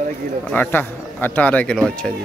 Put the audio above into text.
18 kilo. अच्छा जी।